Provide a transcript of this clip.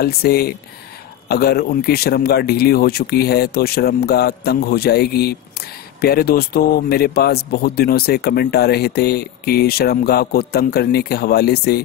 से अगर उनकी शर्मगाह ढीली हो चुकी है तो शर्मगाह तंग हो जाएगी। प्यारे दोस्तों, मेरे पास बहुत दिनों से कमेंट आ रहे थे कि शर्मगाह को तंग करने के हवाले से।